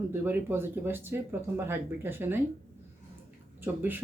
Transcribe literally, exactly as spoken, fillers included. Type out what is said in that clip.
দুইবারই positive আসছে, প্রথমবার heartbeat আসে নাই। চব্বিশ।